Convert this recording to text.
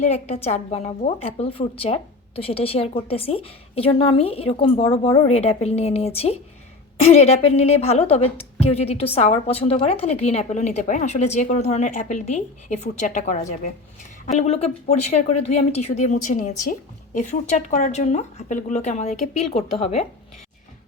একটা চাট বানাবো, Apple fruit chaat, তো সেটাই শেয়ার করতেছি। এই জন্য আমি এরকম বড় বড় রেড অ্যাপেল নিয়ে নিয়েছি। রেড অ্যাপেল নিলে ভালো, তবে কেউ যদি একটু সাওয়ার পছন্দ করেন তাহলে গ্রিন অ্যাপেলও নিতে পারেন। আসলে যে কোনো ধরনের অ্যাপেল দিয়েই এই ফ্রুট চাটটা করা যাবে। আপেলগুলোকে পরিষ্কার করে ধুয়ে আমি টিস্যু দিয়ে মুছে নিয়েছি। এই ফ্রুট চাট করার জন্য আপেলগুলোকে আমাদেরকে পিল করতে হবে।